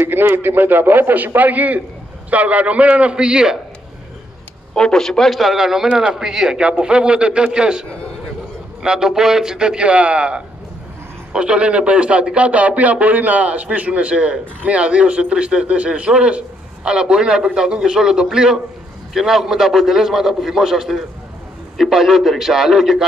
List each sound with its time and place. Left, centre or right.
0.0 s a man's voice: right; by 3.5 s centre
4.7 s speech: centre
5.3 s a man's voice: centre
8.8 s a man's voice: centre